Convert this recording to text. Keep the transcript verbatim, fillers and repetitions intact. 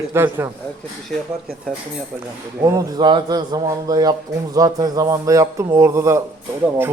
Derken. Herkes bir şey yaparken tersini yapacağım. Onu zaten zamanında yaptım. Onu zaten zamanında yaptım. Orada da O da.